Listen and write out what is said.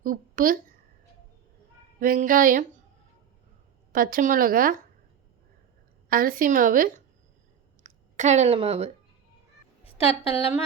உப்பு, வெங்காயம், பச்சை மிளகா, அரிசி மாவு, கடலை மாவு. ஸ்டார்ட் பண்ணலாமா?